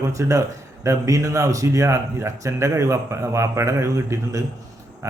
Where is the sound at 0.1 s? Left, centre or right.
Right.